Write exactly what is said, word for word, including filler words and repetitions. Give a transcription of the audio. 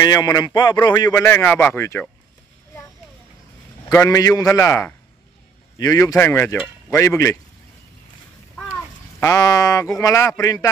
Yang menempak bro yu balai ngabah ku cok. Kon miyum salah. Yu yup thang we cok. Kau ibu gli. Ah, ku malah perintah.